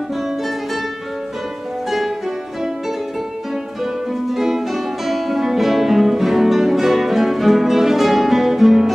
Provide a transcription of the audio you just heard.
(no speech)